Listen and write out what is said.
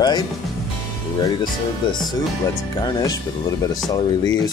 Right, we're ready to serve this soup. Let's garnish with a little bit of celery leaves.